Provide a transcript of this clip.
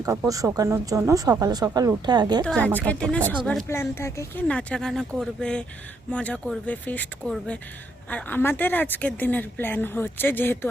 কাপড় শোকানোর জন্য সকাল সকাল উঠে আগে জামা তো আজকের কাপড় দিনে সবার প্ল্যান থাকে কি নাচা গানা করবে, মজা করবে, ফিস্ট করবে। আর আমাদের আজকের দিনের প্ল্যান হচ্ছে, যেহেতু